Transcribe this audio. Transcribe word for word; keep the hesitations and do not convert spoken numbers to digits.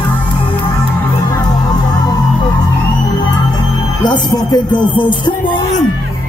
Let's fucking go, folks. Come on!